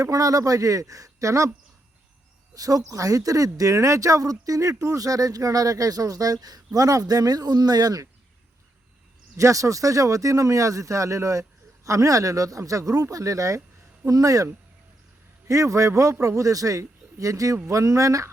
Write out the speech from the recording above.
पण आलं पाहिजे त्यांना. सो काहीतरी देण्याच्या वृत्तीने टूर्स अरेंज करणाऱ्या काही संस्था आहेत. One of them is Unnayan, ज्या संस्थेच्या वतीनं मी आज इथे आलेलो आहे, आम्ही आलेलो आहोत, आमचा ग्रुप आलेला आहे. उन्नयन ही वैभव प्रभुदेसाई यांची वन मॅन.